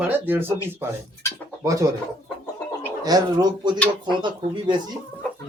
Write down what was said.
পারে, 150 পিস পারে বছরে। এর রোগ প্রতিরোধ ক্ষমতা খুবই বেশি।